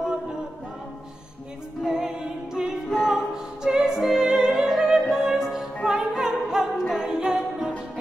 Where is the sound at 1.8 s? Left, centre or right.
Centre.